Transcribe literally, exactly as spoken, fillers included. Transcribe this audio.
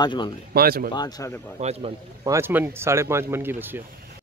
पाँच मन। पाँच मन। पाँच साढ़े पाँच। पाँच मन, पाँच मन, साढ़े पाँच मन की बच्ची है।